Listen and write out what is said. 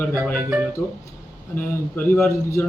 રહેવાઈ ગયેલો હતો અને પરિવારજનો.